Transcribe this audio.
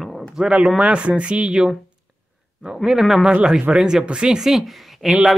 ¿No? Pues era lo más sencillo, ¿no? Miren nada más la diferencia. Pues sí, en la